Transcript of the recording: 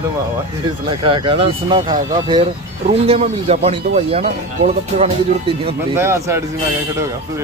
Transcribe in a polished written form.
इसने खाया ना, इसना खाएगा फिर रूंगे में मिल जा पानी तो भाई, है ना, गोलगप्पे खाने की जरूरत ही नहीं होती। बंदा यहाँ साइड से मैं खड़े होगा।